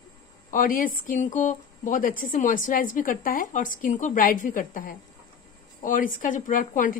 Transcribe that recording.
और ये स्किन को बहुत अच्छे से मॉइस्चराइज भी करता है और स्किन को ब्राइट भी करता है। और इसका जो प्रोडक्ट क्वांटिटी